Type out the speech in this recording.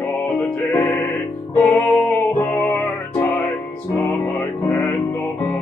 Holiday. Oh, hard times come again no more.